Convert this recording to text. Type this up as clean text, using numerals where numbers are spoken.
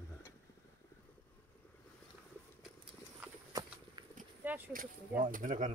Gel şu kızı gel. Vay Melek Hanım.